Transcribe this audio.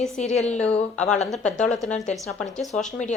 ఈ సీరియల్ వాళ్ళందరూ పెద్దవాళ్ళు అవుతున్నారని తెలిసినప్పటి నుంచి సోషల్ మీడియా.